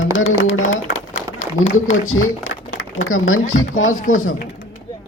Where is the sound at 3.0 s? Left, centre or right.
Left.